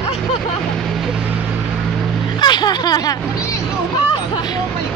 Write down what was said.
Please, oh my God. Oh my.